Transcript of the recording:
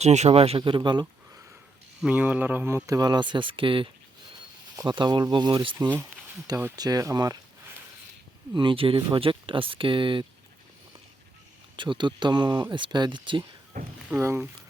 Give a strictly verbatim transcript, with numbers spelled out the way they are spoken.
সবাই আশা করি ভালো। আমিও আল্লাহর রহমতে ভালো আছি। আজকে কথা বলবো মরিচ নিয়ে। এটা হচ্ছে আমার নিজেরই প্রজেক্ট। আজকে চতুর্থতম স্প্রে দিচ্ছি এবং।